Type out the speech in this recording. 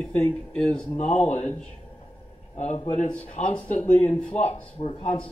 Think is knowledge, but it's constantly in flux. We're constantly